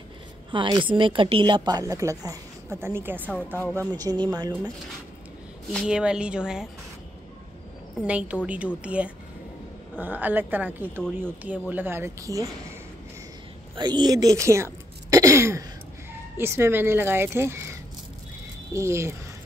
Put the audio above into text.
हाँ, इसमें कटीला पालक लगा है, पता नहीं कैसा होता होगा, मुझे नहीं मालूम है। ये वाली जो है नई तोरी जो होती है, अलग तरह की तोरी होती है, वो लगा रखी है। और ये देखें आप, इसमें मैंने लगाए थे ये।